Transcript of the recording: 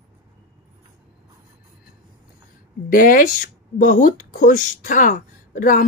Dash बहुत खुश था। राम।